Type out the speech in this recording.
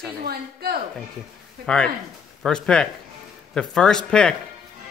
Choose one, go. Thank you. All right, Pick one. First pick. The first pick.